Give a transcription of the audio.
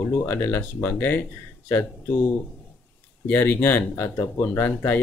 Adalah sebagai satu jaringan ataupun rantaian.